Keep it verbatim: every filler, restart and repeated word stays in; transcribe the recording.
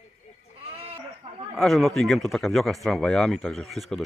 A że Nottingham to taka wiocha z tramwajami, także wszystko dość.